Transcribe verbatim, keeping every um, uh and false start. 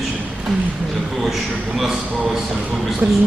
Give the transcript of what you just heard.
Для того, щоб у нас склалися добрі стосунки.